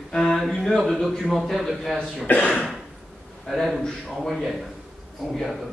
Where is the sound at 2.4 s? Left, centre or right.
Left.